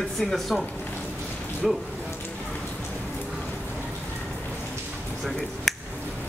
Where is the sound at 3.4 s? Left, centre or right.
Left.